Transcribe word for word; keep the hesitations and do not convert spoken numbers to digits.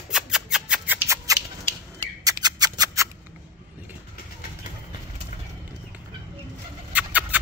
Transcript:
देखें।